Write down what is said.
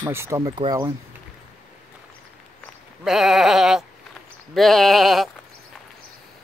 My stomach growling. Bah, bah.